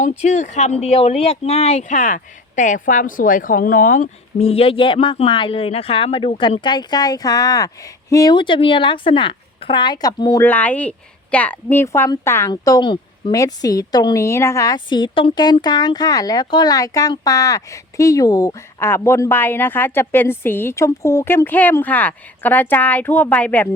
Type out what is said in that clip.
ชื่อคำเดียวเรียกง่ายค่ะ แต่ความสวยของน้องมีเยอะแยะมากมายเลยนะคะ มาดูกันใกล้ๆค่ะ ฮิ้วจะมีลักษณะคล้ายกับมูนไลท์จะมีความต่างตรงเม็ดสีตรงนี้นะคะ สีตรงแกนกลางค่ะ แล้วก็ลายก้างปลาที่อยู่บนใบนะคะ จะเป็นสีชมพูเข้มๆค่ะ กระจายทั่วใบแบบ